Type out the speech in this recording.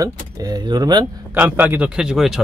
예, 누르면 깜빡이도 켜지고.